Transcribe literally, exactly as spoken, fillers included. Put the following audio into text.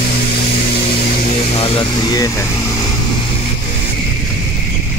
ये हालत ये है।